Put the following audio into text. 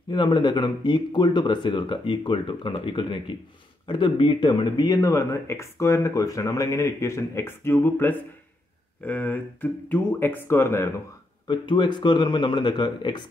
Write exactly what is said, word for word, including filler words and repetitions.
ഇനി നമ്മൾ എന്താക്കണം? Equal to press ചെയ്ത് കൊടുക്കുക. ഈക്വൽ ടു കണ്ടോ, ഈക്വൽ ടു ഞെക്കി. അടുത്ത ബി ടേം ഉണ്ട്. ബി എന്ന് പറയുന്നത് എക്സ് സ്ക്വയറിന്റെ കോഎഫിഷ്യന്റ്. നമ്മളെങ്ങനെ equation x cube plus two x square എന്നായിരുന്നു. അപ്പോൾ to X square എന്ന് പറയുമ്പോൾ നമ്മൾ എന്താക്കുക? എക്സ്.